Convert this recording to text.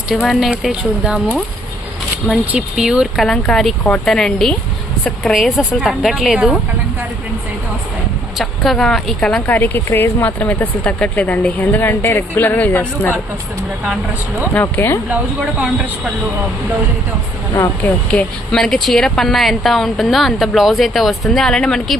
Next one అయితే చూద్దాము. మంచి ప్యూర్ కలంకారీ కాటన్ అండి. సో క్రేజ్ అసలు తగ్గట్లేదు. కలంకారీ ప్రింట్స్ అయితే వస్తాయి అన్నమాట. చక్కగా ఈ కలంకారీకి క్రేజ్ మాత్రం అయితే అసలు తగ్గట్లేదండి, ఎందుకంటే రెగ్యులర్ గా చేస్తున్నారు. వస్తుంది కాంట్రాస్ట్ లో. బ్లౌజ్ కూడా కాంట్రాస్ట్ పళ్ళు బ్లౌజ్ అయితే వస్తుంది. ఓకే, మనకి చీర పన్నా ఎంత ఉంటుందో అంత బ్లౌజ్ అయితే వస్తుంది. అలానే మనకి.